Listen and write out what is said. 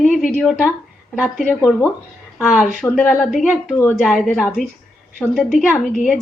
ভিডিওটা রাত্রিরে করব, আর সন্ধেবেলার দিকে একটু জায়েদের আবির, সন্ধ্যের দিকে আমি গিয়ে।